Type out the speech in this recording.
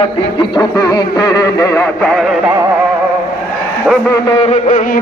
কিছুতেই কেড়ে নেওয়া যায় না। মুমিনের এই।